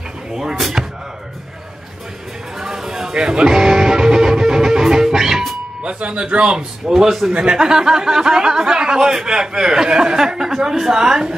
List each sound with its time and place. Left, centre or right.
0.3 s speech: centre
2.6 s a sound: centre
3.2 s music: centre
5.9 s speech: right
6.9 s speech: centre